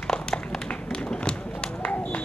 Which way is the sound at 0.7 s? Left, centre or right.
Left.